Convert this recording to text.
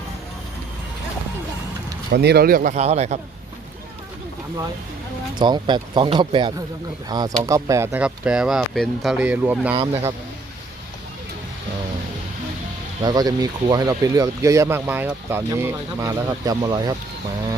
วันนี้เราเลือกราคาเท่าไหร่ครับ 300 28 298 298นะครับ แปลว่าเป็นทะเลรวมน้ำนะครับ แล้วก็จะมีครัวให้เราไปเลือกเยอะแยะมากมายครับ ตอนนี้มาแล้วครับยำอร่อยครับมา